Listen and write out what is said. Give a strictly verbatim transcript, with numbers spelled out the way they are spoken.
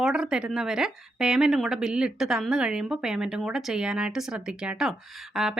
Order തരുന്നവർ പേയ്മെൻറ്റും കൂടെ ബില്ലിട്ട് തന്നു കഴിയുമ്പോൾ പേയ്മെൻറ്റും കൂടെ ചെയ്യാനായിട്ട് ശ്രദ്ധിക്കുക കേട്ടോ.